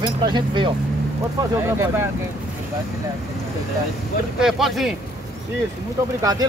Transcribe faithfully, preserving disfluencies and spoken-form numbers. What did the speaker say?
Vendo pra gente ver, ó. Pode fazer o trabalho. É, pode vir. Isso, muito obrigado.